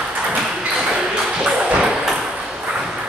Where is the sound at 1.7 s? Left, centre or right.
Centre.